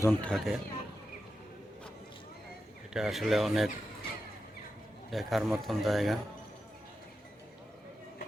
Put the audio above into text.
থাকে। এটা আসলে অনেক দেখার মতন জায়গা।